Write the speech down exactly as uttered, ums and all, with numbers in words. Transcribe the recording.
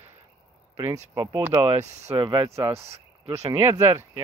Principā pudelēs vecās droši vien iedzer, ja.